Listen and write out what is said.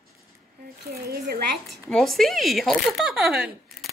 Okay, is it wet? We'll see. Hold on.